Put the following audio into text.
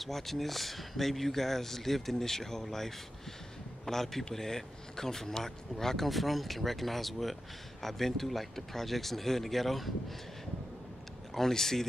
Watching this, maybe you guys lived in this your whole life. A lot of people that come from where I come from can recognize what I've been through, like the projects in the hood and the ghetto. Only see